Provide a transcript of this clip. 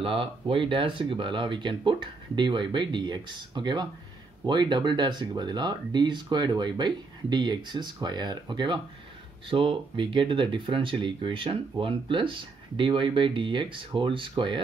Y டேஷுக்கு பதிலாக we can put dy by dx, ஓகேவா? Y double டேஷுக்கு பதிலாக d squared y by dx square, ஓகேவா? So we get the differential equation 1 plus dy by dx whole square.